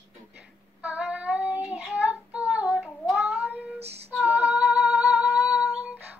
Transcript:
I have but one song.